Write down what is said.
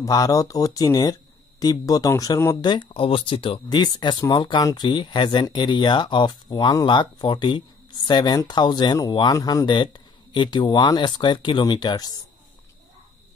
ভারত ও চীনের তিব্বত অংশের মধ্যে অবস্থিত। This small country has an area of 1,47,181 square kilometers.